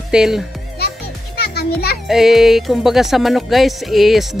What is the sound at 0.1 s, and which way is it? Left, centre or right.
Speech, centre.